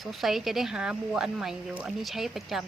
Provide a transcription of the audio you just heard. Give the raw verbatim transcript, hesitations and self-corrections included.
สงสัยจะได้หาบัวอันใหม่อยู่ อันนี้ใช้ประจำ